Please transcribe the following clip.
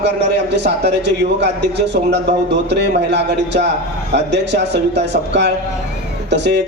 करणारे आमचे साताऱ्याचे युवक अध्यक्ष सोमनाथ भाऊ धोत्रे, महिला आघाडीच्या अध्यक्षा सविता सपकाळ, तसेच.